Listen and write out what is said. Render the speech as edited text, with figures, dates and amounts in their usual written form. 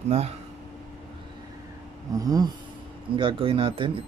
Na. Ang gagawin natin,